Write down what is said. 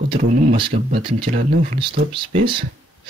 ቁጥሩንም ማስገባት እንችላለን። Full stop space።